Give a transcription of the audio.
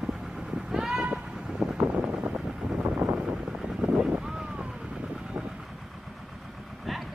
Back.